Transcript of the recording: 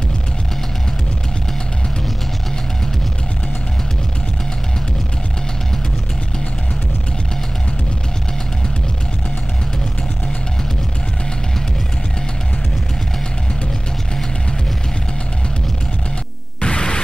(no speech)